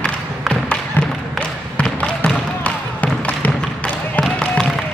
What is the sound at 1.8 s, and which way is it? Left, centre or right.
Basketball bounce, centre.